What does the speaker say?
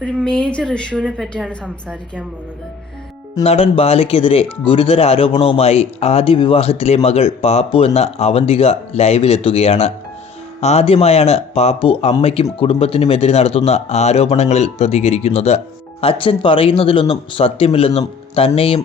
ഒരു മേജർ ഇഷ്യൂവിനെ പറ്റിയാണ് സംസാരിക്കാൻ പോകുന്നത്. നടൻ ബാലയ്ക്കെതിരെ ഗുരുതര ആരോപണവുമായി ആദ്യ വിവാഹത്തിലെ മകൾ പാപ്പു എന്ന അവന്തിക ലൈവിലെത്തുകയാണ്. ആദ്യമായാണ് പാപ്പു അമ്മയ്ക്കും കുടുംബത്തിനുമെതിരെ നടത്തുന്ന ആരോപണങ്ങളിൽ പ്രതികരിക്കുന്നത്. അച്ഛൻ പറയുന്നതിലൊന്നും സത്യമില്ലെന്നും തന്നെയും